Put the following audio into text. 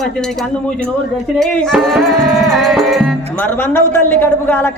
వచ్చినాయి, కన్ను మూసి నోరు తెరిచినాయి. మర్మన్నవు తల్లి కడుపు గాల.